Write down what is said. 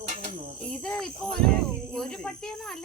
ഇത് ഇപ്പൊ ഒരു പട്ടിയൊന്നും അല്ല.